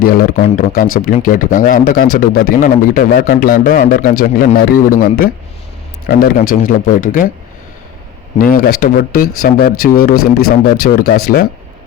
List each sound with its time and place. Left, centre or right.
0.0 s speech: left
8.4 s speech: left